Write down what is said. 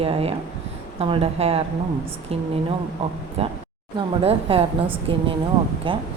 നമ്മുടെ ഹെയറിനും സ്കിന്നിനും ഒക്കെ.